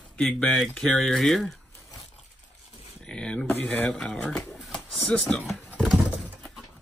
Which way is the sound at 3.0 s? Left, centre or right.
Centre.